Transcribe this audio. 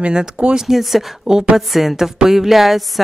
Надкостницы у пациентов появляются.